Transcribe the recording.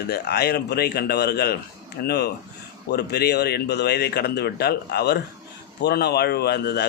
1000 பிறை கண்டவர்கள் இன்னும் ஒரு பெரியவர் 80 வயதை கடந்து விட்டால் அவர் பூரண வாழ்வு வாழ்ந்ததாக.